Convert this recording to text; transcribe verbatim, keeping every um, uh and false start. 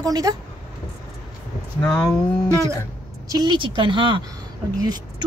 ತಗೊಂಡಿದ್ದು? ನಾವು chicken. Chilli chicken. ಹಾ, ಅದು ಎಷ್ಟು.